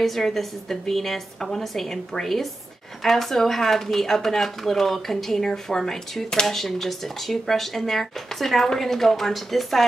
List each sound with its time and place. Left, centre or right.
0.0 s speech: centre